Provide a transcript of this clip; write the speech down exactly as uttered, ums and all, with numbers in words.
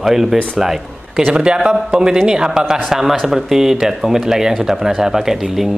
Oil Base Light. Oke, seperti apa pomade ini? Apakah sama seperti Dead Pomade Light yang sudah pernah saya pakai di link?